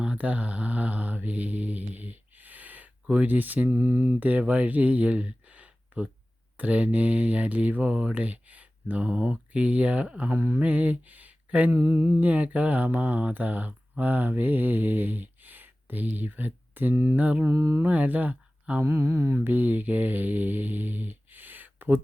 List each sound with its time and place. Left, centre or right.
0.0 s mantra: centre
4.1 s speech: centre
10.3 s speech: right
11.7 s mantra: right
17.5 s mantra: right
17.8 s speech: right
18.8 s mantra: right
19.5 s mantra: right